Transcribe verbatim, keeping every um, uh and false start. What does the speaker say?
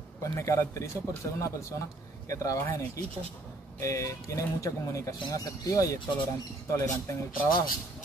Pues me caracterizo por ser una persona que trabaja en equipo, eh, tiene mucha comunicación asertiva y es tolerante, tolerante en el trabajo.